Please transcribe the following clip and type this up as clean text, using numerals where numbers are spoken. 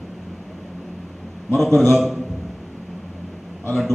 మరొకరు కాదు. అలాంటి.